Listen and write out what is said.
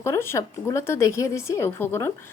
সবগুলো তো দেখিয়ে দিছি উপকরণ।